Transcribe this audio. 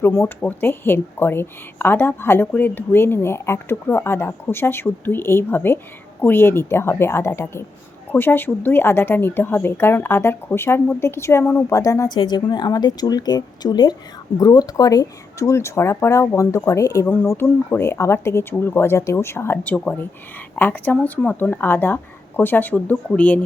Promote করতে help করে। আদা ভালো করে ধুয়ে নিয়ে এক টুকরো আদা খোসা শুদ্ধই এইভাবে কুড়িয়ে নিতে হবে আদাটাকে। খোসা শুদ্ধই আদাটা নিতে হবে, কারণ আদার খোসার মধ্যে কিছু এমন উপাদান আছে যেগুলো আমাদের চুলের গ্রোথ করে, চুল ঝরা পড়াও বন্ধ করে এবং নতুন করে আবার থেকে চুল গজাতেও সাহায্য করে। এক চামচ মতন আদা খোসা শুদ্ধ কুড়িয়ে।